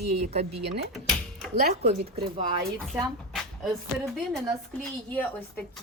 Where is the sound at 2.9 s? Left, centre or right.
Centre.